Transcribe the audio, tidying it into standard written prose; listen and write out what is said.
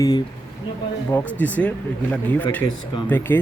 Box দিছে, এগুলা gift package.